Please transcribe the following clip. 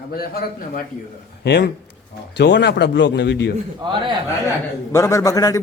આ બધા હરખના માટીઓ. એમ જોવો ને આપણા બ્લોગ ને વિડીયો. બરોબર બગડાટી.